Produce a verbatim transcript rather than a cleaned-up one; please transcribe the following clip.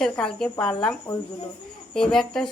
কালকে পারলাম ওইগুলো। এই ব্যাগটা।